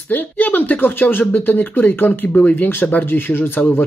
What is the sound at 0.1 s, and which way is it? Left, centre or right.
Speech, left.